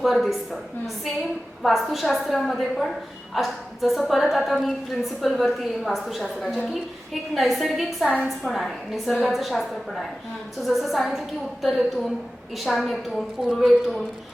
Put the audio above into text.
वर दिसतं. सेम वास्तुशास्त्रामध्ये पण जसं परत आता मी प्रिन्सिपलवरती येईन वास्तुशास्त्राच्या, की हे एक नैसर्गिक सायन्स पण आहे, निसर्गाचं शास्त्र पण आहे. सो जसं सांगितलं की उत्तरेतून, ईशान्येतून, पूर्वेतून.